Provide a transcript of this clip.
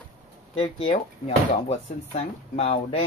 Treo chéo nhỏ gọn và xinh xắn, màu đen.